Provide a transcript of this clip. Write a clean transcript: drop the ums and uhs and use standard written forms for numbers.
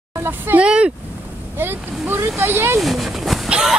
Nu! Borde du ta hjälm?